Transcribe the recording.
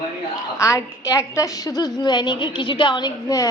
আর একটা শুধু নাকি কিছুটা অনেক।